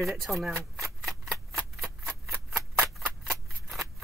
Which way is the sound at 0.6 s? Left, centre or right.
Right.